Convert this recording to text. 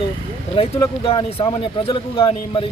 రైతులకు కానీ సామాన్య ప్రజలకు కానీ మరి.